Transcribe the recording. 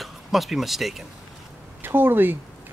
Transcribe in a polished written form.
Must be mistaken. Totally.